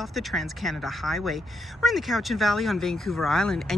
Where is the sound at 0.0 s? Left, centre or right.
Centre.